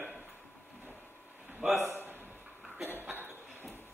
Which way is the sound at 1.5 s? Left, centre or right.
Right.